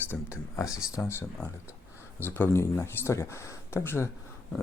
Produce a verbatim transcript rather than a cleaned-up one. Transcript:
Jestem tym assistancem, ale to zupełnie inna historia. Także.